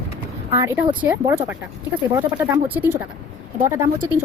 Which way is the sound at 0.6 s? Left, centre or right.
Centre.